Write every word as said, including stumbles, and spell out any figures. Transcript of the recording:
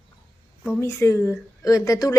บ่มีชื่อเอิ้นแต่ตุ